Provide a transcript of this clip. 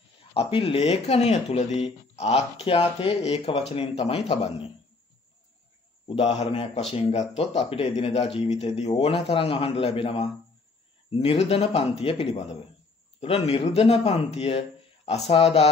අපි ලේඛනය තුලදී ආඛ්‍යාතය ඒක වචනයෙන් තමයි තබන්නේ. උදාහරණයක් වශයෙන් ගත්තොත් අපිට එදිනෙදා ජීවිතයේදී ඕන තරම් අහන්න ලැබෙනවා නිර්ධන පන්තිය පිළිබඳව. එතකොට නිර්ධන පන්තිය අසාධාරණ.